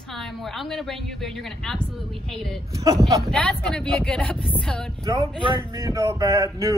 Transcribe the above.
Time where I'm going to bring you a beer and you're going to absolutely hate it. And that's going to be a good episode. Don't bring me no bad news.